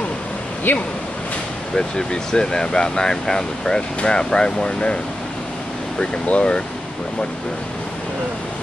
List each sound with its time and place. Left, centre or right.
0.7 s speech: left
1.8 s speech: centre
6.2 s speech: left